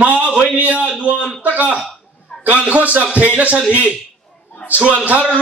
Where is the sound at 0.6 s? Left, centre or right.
Right.